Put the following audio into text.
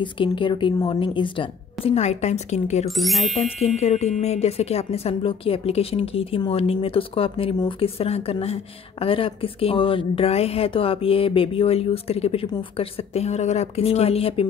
Skin care routine morning is done. Night time skin care routine. Night time skin care routine में जैसे कि आपने sunblock की application की थी मॉर्निंग में, तो उसको आपने रिमूव किस तरह करना है। अगर आपकी स्किन ड्राई है तो आप ये baby oil use करके भी रिमूव कर सकते हैं, और अगर आपकी वाली है।